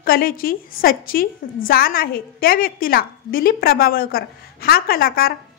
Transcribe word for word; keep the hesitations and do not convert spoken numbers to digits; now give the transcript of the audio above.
कलेची सच्ची जाण आहे त्या व्यक्तीला दिलीप प्रभावळकर हा कलाकार.